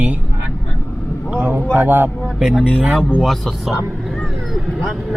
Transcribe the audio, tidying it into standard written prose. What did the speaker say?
เพราะว่าเป็นเนื้อวัวสดๆ